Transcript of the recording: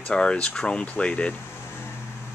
Guitar is chrome plated.